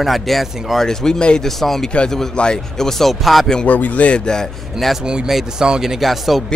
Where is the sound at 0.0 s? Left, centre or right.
Centre.